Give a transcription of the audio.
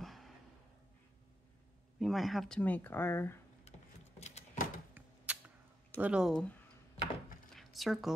We might have to make our little circle.